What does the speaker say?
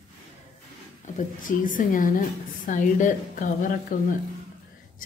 അപ്പോൾ ചീസ് ഞാൻ സൈഡ് കവറൊക്കെ ഒന്ന്